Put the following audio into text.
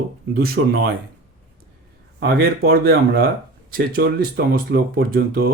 209। আগের পর্বে আমরা 46তম শ্লোক পর্যন্ত।